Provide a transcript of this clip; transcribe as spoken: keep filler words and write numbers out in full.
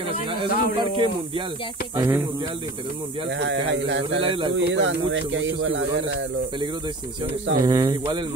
Eso es un parque mundial, parque mundial de interés mundial, porque alrededor de la isla del Coco hay muchos, muchos tiburones, peligros de extinción. Igual el